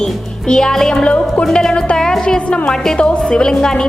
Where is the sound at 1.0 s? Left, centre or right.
Left.